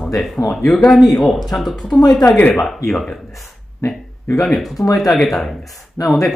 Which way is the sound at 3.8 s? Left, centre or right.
Left.